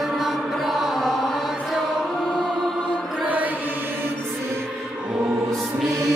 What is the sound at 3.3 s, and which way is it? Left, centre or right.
Mantra, right.